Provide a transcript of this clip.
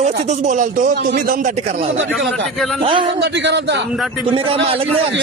व्यवस्थितच बोलाल तो, तुम्ही दमदाटी करायला लागला. दमदाटी केला. तुम्ही काय मालक नाही.